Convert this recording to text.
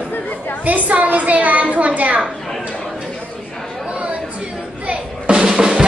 This song is named I'm Torn Down. 1, 2, 3.